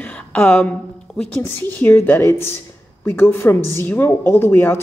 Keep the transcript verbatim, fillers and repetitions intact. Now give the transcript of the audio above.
Um, we can see here that it's we go from zero all the way out.